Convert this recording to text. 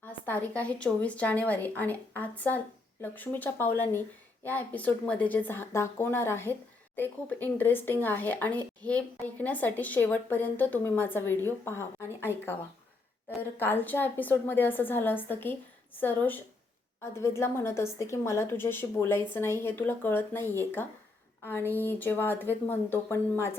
आज तारीख आहे 24 जानेवारी आणि आजचा लक्ष्मीच्या पावलांनी या एपिसोडमध्ये जे दाखवणार आहेत ते खूप इंटरेस्टिंग आहे आणि हे ऐकण्यासाठी शेवटपर्यंत तुम्ही माझा व्हिडिओ पाहावा आणि ऐकावा. तर कालच्या एपिसोडमध्ये असं झालं असतं की सरोज अद्वैतला म्हणत असते की मला तुझ्याशी बोलायचं नाही, हे तुला कळत नाही आहे का? आणि जेव्हा अद्वैत म्हणतो पण माझं